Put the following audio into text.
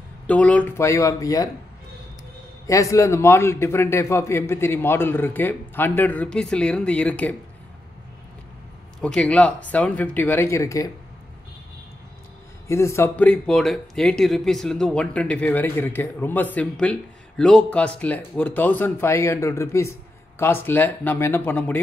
12 volt 5 ampere. ஏஸில் இந்த model different type of MP3 model இருக்குது. 100 ருபீஸில் இருந்து இருக்குது. ஓகேங்களா? 750 வரைக்கும் இருக்குது. இது சப்ரி போர்டு 80 ருபீஸ்லேருந்து 125 வரைக்கும் இருக்குது. ரொம்ப சிம்பிள், லோ காஸ்ட்டில் ஒரு 1500 ருபீஸ் காஸ்ட்டில் நம்ம என்ன பண்ண முடியும்?